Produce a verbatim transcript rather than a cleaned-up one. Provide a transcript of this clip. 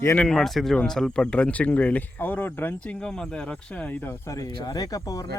ಏನೇನು ಮಾಡಿಸಿದ್ರಿ ಒಂದು ಸ್ವಲ್ಪ ಡ್ರಂಚಿಂಗ್ ಹೇಳಿ. ಅವರು ಡ್ರಂಚಿಂಗು ಮತ್ತೆ ರಕ್ಷ ಇದು ಸಾರಿ ಅರೇಕಾ ಪವರ್ನ.